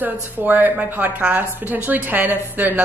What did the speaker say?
Episodes for my podcast, potentially 10 if